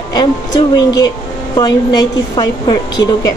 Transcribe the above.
RM2.95 per kilogram.